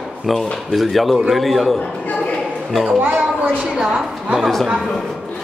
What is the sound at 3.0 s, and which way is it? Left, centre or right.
Speech, right.